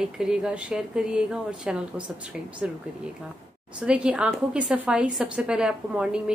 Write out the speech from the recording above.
Like करिएगा, share करिएगा और चैनल को सब्सक्राइब जरूर करिएगा। सो देखिए, आंखों की सफाई सबसे पहले आपको मॉर्निंग में।